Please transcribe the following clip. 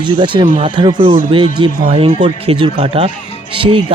খেজুর গাছের মাথার উপরে উঠবে যে ভয়ঙ্কর খেজুর কাটা, সেই।